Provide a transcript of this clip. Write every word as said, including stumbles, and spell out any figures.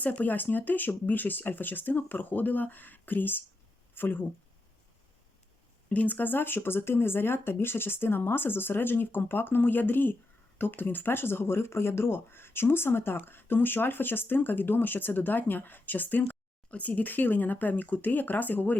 Це пояснює те, що більшість альфа-частинок проходила крізь фольгу. Він сказав, що позитивний заряд та більша частина маси зосереджені в компактному ядрі. Тобто він вперше заговорив про ядро. Чому саме так? Тому що альфа-частинка, відомо, що це додатня частинка. Оці відхилення на певні кути якраз і говорять.